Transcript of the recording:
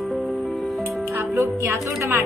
आप लोग या तो टमाटर।